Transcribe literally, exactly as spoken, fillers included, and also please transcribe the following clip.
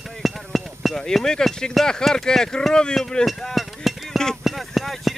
Да, и мы, как всегда, харкая кровью, блин. Да, нам.